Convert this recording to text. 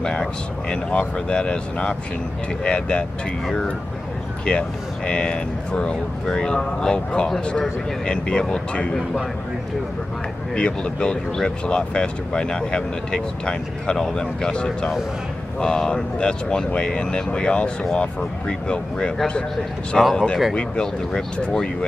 Max and offer that as an option to add that to your kit and for a very low cost, and be able to build your ribs a lot faster by not having to take the time to cut all them gussets out. That's one way. And then we also offer pre-built ribs, so that we build the ribs for you.